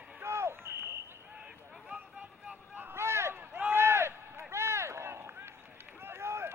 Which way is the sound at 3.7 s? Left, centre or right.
Right.